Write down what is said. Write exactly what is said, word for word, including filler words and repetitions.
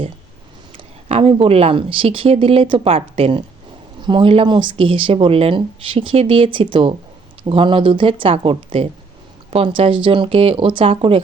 আমি বললাম, শিখিয়ে দিলেই তো পারতেন। মহিলা মুচকি হেসে বললেন, শিখিয়ে দিয়েছি তো ঘন দুধের চা করতে। পঞ্চাশ জনকে ও চা করে।